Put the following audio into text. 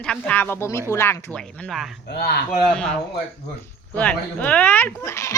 ทำท่าว่าบ่มีผู้ล้างถ้วยมันว่า บ่ละพาผมไว้พุ่น เพื่อนเอ้ย